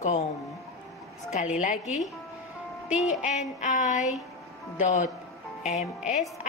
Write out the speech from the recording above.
Sekali lagi, tni.msi.